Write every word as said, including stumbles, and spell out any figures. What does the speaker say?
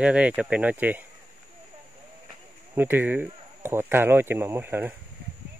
Thế đây cho bên nó chơi nó từ khó ta lo chỉ mà mất rồi.